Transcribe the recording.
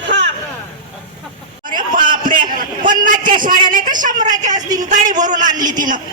हा. अरे बापरे, 50च्या साड्या नाही तर 100च्या असतील, गाडी भरून आणली तिनं.